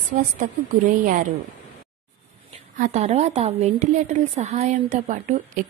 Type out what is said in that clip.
అస్వస్థతకు గురయ్యారు. ఆ తర్వాత వెంటిలేటర్ల సహాయంతో పాటు.